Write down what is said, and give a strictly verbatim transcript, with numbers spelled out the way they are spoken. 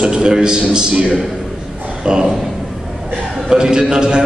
Very sincere. Um, but he did not have.